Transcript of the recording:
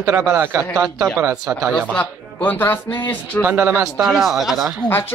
Pandala.